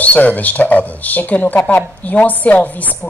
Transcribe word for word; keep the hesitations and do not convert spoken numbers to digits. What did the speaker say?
Service to others. E ke nou kapab yon sèvis pou.